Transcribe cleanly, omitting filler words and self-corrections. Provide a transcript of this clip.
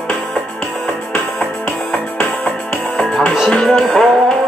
당신을.